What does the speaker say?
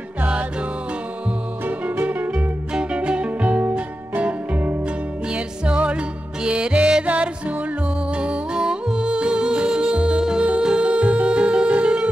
Ni el sol quiere dar su luz.